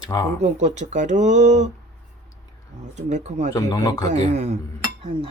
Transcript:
굵은 고춧가루 좀 매콤하게 좀 넉넉하게. 할 거니까, 한.